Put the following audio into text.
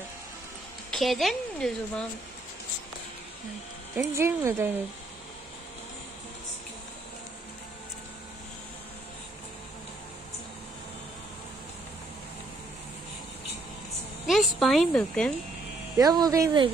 Keden de zubam. Benzin. This buying book.